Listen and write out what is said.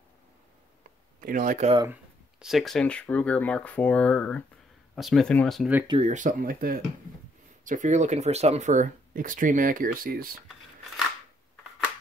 You know, like a 6-inch Ruger Mark IV or a Smith & Wesson Victory or something like that. So if you're looking for something for extreme accuracies,